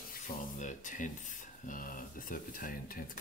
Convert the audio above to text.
From the 10th, the 3rd Battalion, 10th.